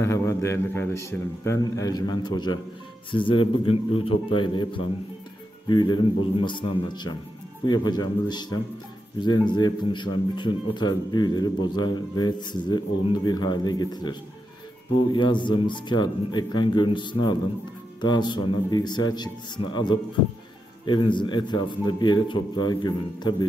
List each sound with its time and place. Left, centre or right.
0.0 s a man's voice: centre
5.7 s a man's voice: centre
15.1 s a man's voice: centre